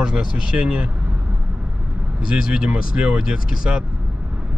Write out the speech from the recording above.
Освещение. Здесь, видимо, слева детский сад.